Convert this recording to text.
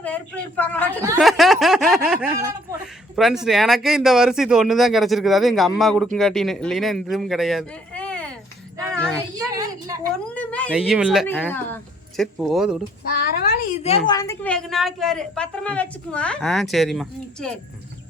வெறுப்புல இருப்பாங்களா? ஃப்ரெண்ட்ஸ், எனக்கு இந்த வருஷம் இது ஒன்று தான் கிடச்சிருக்குது. அது எங்கள் அம்மா கொடுக்குங்காட்டின்னு, இல்லைன்னா இந்த இதுவும் கிடையாது. ஒண்ணுமே. நெய்யும் இல்லை. சரி, போதும் விடு. பரவாயில்ல, இதே குழந்தைக்கு வெகு நாளைக்கு வேறு. பத்திரமா வச்சுக்குங்க. ஆ, சரிம்மா. ம், சரி.